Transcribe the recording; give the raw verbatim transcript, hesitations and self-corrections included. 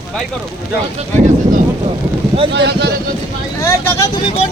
By করো, যাও। এই কাকা, তুমি।